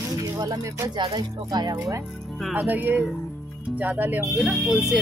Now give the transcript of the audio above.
ये वाला मेरे पास ज़्यादा स्टॉक आया हुआ है। अगर ये ज़्यादा ले होंगे ना होलसेल।